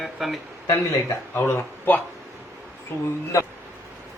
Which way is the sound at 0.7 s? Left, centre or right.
Left.